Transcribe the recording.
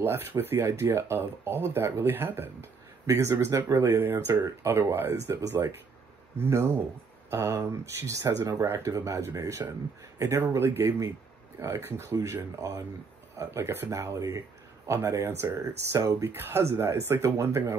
Left with the idea of all of that really happened, because there was never really an answer otherwise that was like, no, she just has an overactive imagination. It never really gave me a conclusion on like a finality on that answer. So because of that, it's like the one thing that I